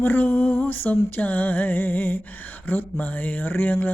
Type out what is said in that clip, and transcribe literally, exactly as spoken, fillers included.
รู้สมใจ รถใหม่เรียง